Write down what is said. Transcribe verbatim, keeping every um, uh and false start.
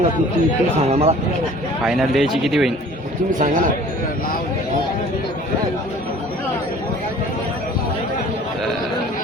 तुम्ही तुम्ही सांगा मला. फायनल द्यायची किती होईल? तुम्ही सांगा ना.